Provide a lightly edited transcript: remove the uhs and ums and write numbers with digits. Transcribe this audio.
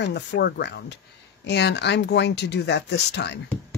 In the foreground, and I'm going to do that this time.